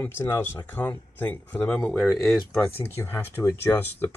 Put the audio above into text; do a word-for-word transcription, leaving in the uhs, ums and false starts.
Something else, I can't think for the moment where it is, but I think you have to adjust the